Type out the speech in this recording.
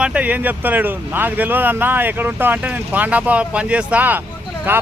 అంటే ఏం చెప్తలేడు. నాకు తెలియదు అన్నా, ఎక్కడ ఉంటావు అంటే నేను పాండాపా పని చేస్తా.